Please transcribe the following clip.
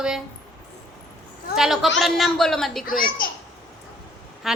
હવે ચાલો, કપડાનું નામ બોલો મારો દીકરો એક. હા.